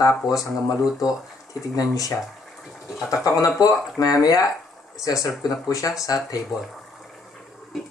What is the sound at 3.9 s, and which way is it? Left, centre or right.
Speech, left.